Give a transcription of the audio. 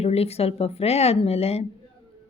ಈರುಳ್ಳಿ ಸ್ವಲ್ಪ ಫ್ರೈ ಆದಮೇಲೆ.